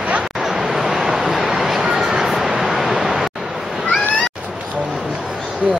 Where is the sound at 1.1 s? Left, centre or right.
Centre.